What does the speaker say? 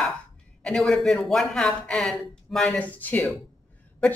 And it would have been 1/2 n minus 2. But